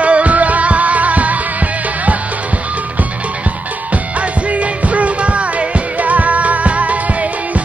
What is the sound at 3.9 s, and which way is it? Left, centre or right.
Music, right.